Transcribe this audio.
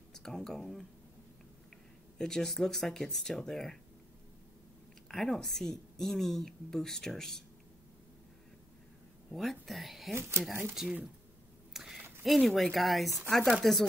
It's gone, gone. It just looks like it's still there. I don't see any boosters. What the heck did I do? Anyway, guys, I thought this was